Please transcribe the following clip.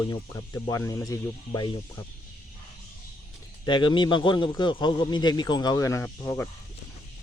ยุบครับ แต่บอนนี่มันสิยุบใบยุบครับ แต่ก็มีบางคนก็คือเขาก็มีเทคนิคของเขากันนะครับเขาก็